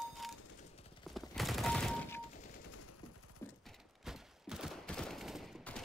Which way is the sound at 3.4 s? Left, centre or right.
Centre.